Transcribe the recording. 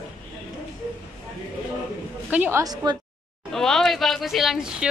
Can you ask what? Wow, may bago silang shoe.